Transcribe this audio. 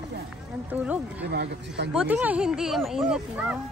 Ang tulog. Buti nga hindi mainit, no?